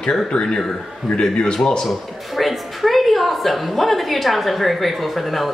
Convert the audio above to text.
Character in your debut as well, so. It's pretty awesome. One of the few times I'm very grateful for the